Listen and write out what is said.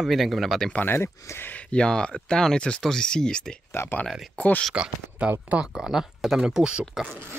50 watin paneeli. Ja tää on itse asiassa tosi siisti tää paneeli, koska täällä takana on tämmönen pussukka.